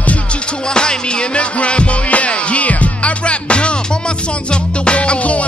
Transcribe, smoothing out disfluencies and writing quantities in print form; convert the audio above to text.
Treat you to a heine and a Grand Marnier. Yeah, I rap dumb, all my songs up the wall. I'm going.